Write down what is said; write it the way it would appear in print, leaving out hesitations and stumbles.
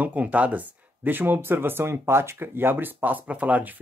Não contadas deixa uma observação empática e abre espaço para falar.